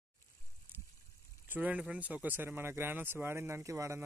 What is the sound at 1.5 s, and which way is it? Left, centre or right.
Speech, centre.